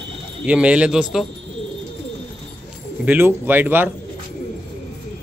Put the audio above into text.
ये मेल है दोस्तों, ब्लू वाइट बार।